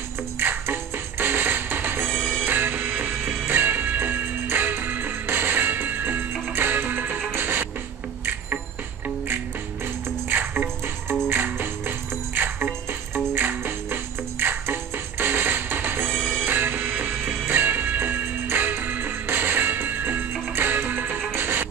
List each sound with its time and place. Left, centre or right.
0.4 s music: right
2.0 s music: centre
2.4 s music: right
10.3 s music: right
16.1 s music: centre
16.4 s music: right